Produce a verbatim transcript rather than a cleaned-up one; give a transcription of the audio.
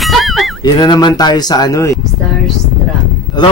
Yan na naman tayo sa ano eh. Starstruck.